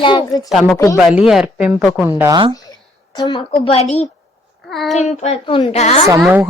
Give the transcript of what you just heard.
తమకు బలి అర్పింపకుండా తమకు బలి అర్పింపకుండా. సమూహ.